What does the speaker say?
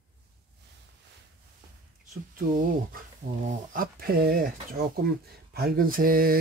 숲도 앞에 조금 밝은 색.